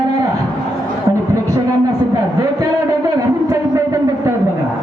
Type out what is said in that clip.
आणि प्रेक्षकांना सुद्धा डोक्याला डोकं घालून पैठण बघतायत बघा.